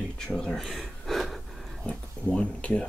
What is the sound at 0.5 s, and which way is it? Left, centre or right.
Sniff, centre.